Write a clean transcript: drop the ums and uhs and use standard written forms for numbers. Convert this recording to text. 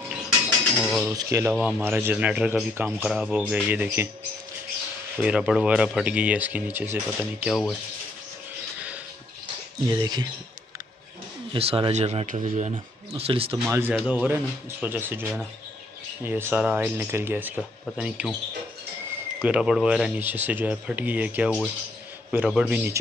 और उसके अलावा हमारा जनरेटर का भी काम ख़राब हो गया। ये देखें, कोई रबड़ वगैरह फट गई है इसके नीचे से, पता नहीं क्या हुआ है। ये देखें, ये सारा जनरेटर जो है ना असल इस्तेमाल ज़्यादा हो रहा है ना, इस वजह से जो है ना ये सारा आयल निकल गया इसका, पता नहीं क्यों। कोई रबड़ वगैरह नीचे से जो है फट गई है, क्या हुआ है, कोई रबड़ भी नीचे।